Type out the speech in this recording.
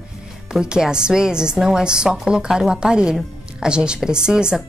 Porque às vezes não é só colocar o aparelho, a gente precisa